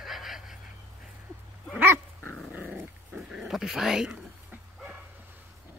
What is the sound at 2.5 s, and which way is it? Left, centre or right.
Dog, right.